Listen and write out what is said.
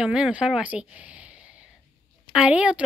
O menos, algo así. Haré otro.